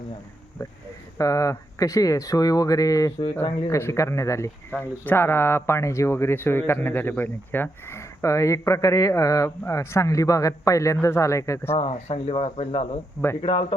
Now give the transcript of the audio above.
बर. कशी आहे सोय वगैरे? सोय चांगली झाली. कशी करण्यात आली? चांगली सोय. चारा पाण्याची वगैरे सोय करण्यात आली बैलांच्या. एक प्रकारे सांगली भागात पहिल्यांदाच आलाय का कसं? हा, सांगली भागात पहिल्यांदा आलो. बर. इकडे आलतो.